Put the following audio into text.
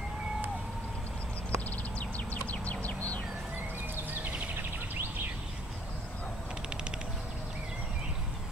(no speech)